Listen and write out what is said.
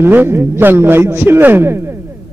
জন্মাইছিলেন।